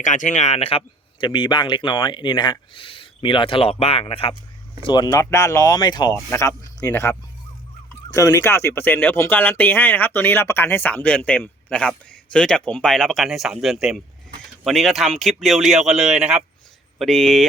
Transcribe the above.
การใช้งานนะครับ จะมีบ้างเล็กน้อยนี่นะฮะ มีรอยถลอกบ้างนะครับ ส่วนน็อตด้านล้อไม่ถอดนะครับนี่นะครับ เครื่องตัวนี้ 90%เดี๋ยวผมการันตีให้นะครับ ตัวนี้รับประกันให้ 3 เดือนเต็มนะครับ ซื้อจากผมไปรับประกันให้ 3 เดือนเต็ม วันนี้ก็ทำคลิปเรียวๆกันเลยนะครับ พอดี